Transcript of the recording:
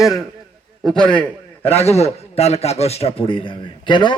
উপরে রাখবো, তাহলে কাগজটা পুড়ে যাবে। কেন?